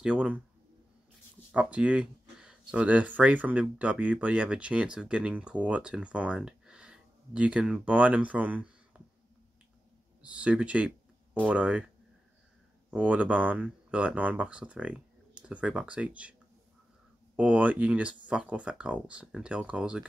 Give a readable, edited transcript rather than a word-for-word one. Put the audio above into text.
Steal them. Up to you. So they're free from the W, but you have a chance of getting caught and fined. You can buy them from Supercheap Auto or the barn for like $9 or 3, so $3 each. Or you can just fuck off at Coles and tell Coles to